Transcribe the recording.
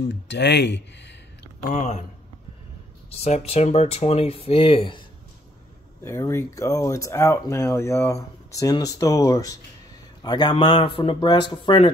Today on September 25th. There we go. It's out now, y'all. It's in the stores. I got mine from Nebraska Furniture.